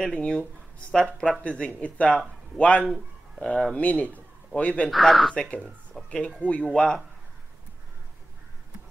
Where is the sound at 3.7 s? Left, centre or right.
Left.